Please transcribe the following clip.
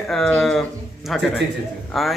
हाँ कर रहे हैं।